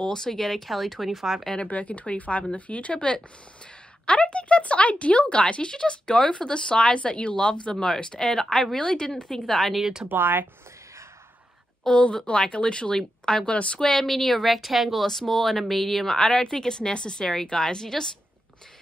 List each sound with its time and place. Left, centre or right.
0.0 s a woman's voice: left
0.4 s speech: centre
1.7 s speech: left
4.0 s speech: left
5.7 s speech: left
7.7 s a woman's voice: centre
9.5 s speech: centre
10.0 s speech: right
11.9 s speech: left
13.5 s speech: left
13.7 s speech: centre
14.4 s speech: centre
15.0 s speech: centre
16.3 s a woman's voice: left